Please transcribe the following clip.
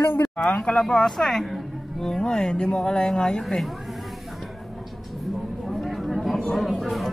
Parang kalabasa eh. Oo nga eh, hindi mo akala yung hayop eh.